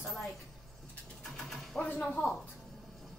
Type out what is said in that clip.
So like, what if there's no halt?